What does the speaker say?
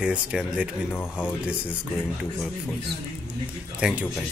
Test and let me know how this is going to work for you. Thank you guys.